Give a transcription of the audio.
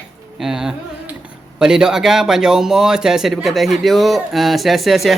Boleh doakan panjang umur, sentiasa diberkati hidup, sentiasa sihat.